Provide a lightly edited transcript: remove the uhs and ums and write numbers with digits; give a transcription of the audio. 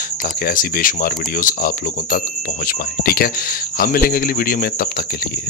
ताकि ऐसी बेशुमार वीडियोज़ आप लोगों तक पहुँच पाएँ। ठीक है, हम मिलेंगे अगली वीडियो में, तब तक के लिए।